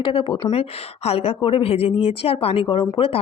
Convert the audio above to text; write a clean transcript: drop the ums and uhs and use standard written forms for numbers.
এটাকে প্রথমে হালকা করে ভেজে নিয়েছি আর পানি গরম করে।